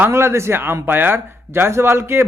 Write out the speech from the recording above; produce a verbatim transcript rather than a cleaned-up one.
বাংলাদেশে আম্পায়ার জয়সওয়ালকে।